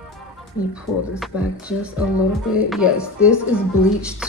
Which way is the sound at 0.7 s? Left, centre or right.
Centre.